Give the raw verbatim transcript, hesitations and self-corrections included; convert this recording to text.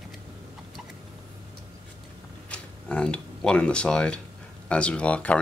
And one in the side, as with our current.